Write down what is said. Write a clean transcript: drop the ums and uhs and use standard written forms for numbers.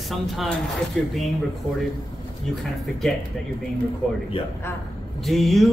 Sometimes if you're being recorded, you kind of forget that you're being recorded. Yeah. Do you